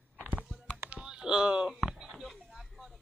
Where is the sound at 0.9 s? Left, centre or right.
Centre.